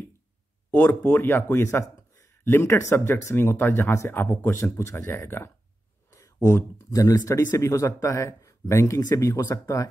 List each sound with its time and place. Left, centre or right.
0.7 s a man's voice: left
6.1 s speech: left